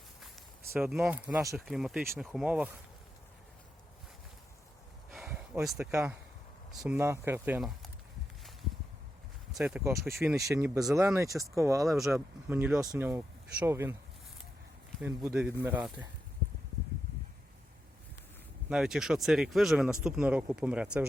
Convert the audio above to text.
Все одно в наших кліматичних умовах ось така сумна картина. Цей також, хоч він іще ніби зелений частково, але вже монільоз у ньому пішов, він буде відмирати. Навіть якщо цей рік виживе, наступного року помре. Це вже